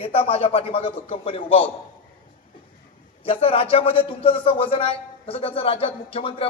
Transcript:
नेता माझ्या पाठीमागे भक्कमपणे उभा होता. जसं राज्यामध्ये तुमचं जसं वजन आहे, तसं त्याचं राज्यात मुख्यमंत्री.